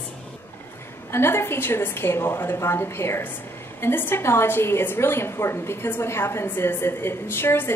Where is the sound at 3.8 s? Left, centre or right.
Left.